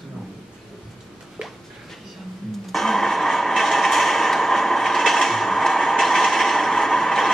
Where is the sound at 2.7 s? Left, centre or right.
Centre.